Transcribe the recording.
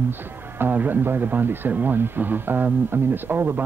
Are written by the band except one. I mean, it's all the band.